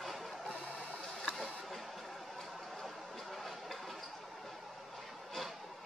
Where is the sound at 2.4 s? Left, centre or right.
Centre.